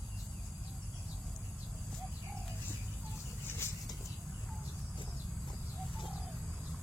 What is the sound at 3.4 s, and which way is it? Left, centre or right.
Vehicle, left.